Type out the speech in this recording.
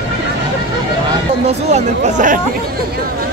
No suban el pasaje.